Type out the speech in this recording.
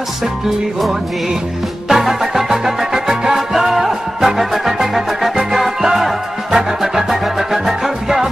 Σε πληγώνει. Τάκα τάκα τάκα τάκα τάκα τάκα τάκα τάκα τάκα τάκα τάκα τάκα τάκα τάκα τάκα καρδιά.